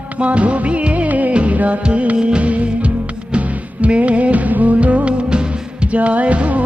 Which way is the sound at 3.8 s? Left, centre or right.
Right.